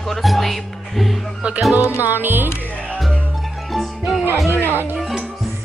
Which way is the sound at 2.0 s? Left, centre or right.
Right.